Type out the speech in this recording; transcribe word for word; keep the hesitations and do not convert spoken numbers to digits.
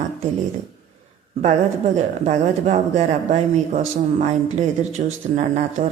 నాకు తెలియదు. భగవత్ భగవతి బాబు గారి అబ్బాయి మీకోసం మా ఇంట్లో ఎదురు చూస్తున్నాడు, నాతో.